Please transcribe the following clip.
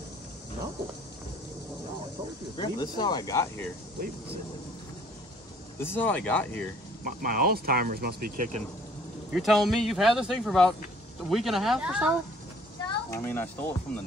No. No, I told you. Grandpa, this is how I got here. Leave it. This is how I got here. My Alzheimer's must be kicking. You're telling me you've had this thing for about a week and a half or so? No. I mean, I stole it from the